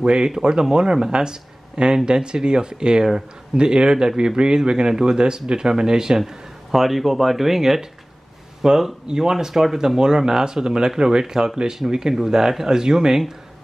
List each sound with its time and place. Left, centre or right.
0.0 s speech: centre
6.7 s speech: centre